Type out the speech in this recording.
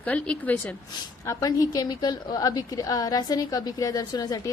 Equation. आपण ही chemical अभिक्रिया, रासायनिक अभिक्रिया दर्शवण्यासाठी.